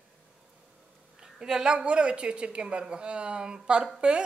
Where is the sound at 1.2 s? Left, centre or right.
Centre.